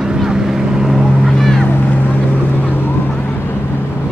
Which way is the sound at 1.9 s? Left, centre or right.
Left.